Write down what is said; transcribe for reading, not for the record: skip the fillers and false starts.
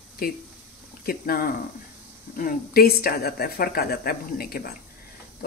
कि कितना टेस्ट आ जाता है, फ़र्क आ जाता है भुनने के बाद। तो।